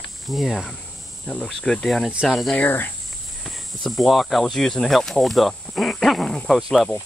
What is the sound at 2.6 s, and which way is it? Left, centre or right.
Speech, left.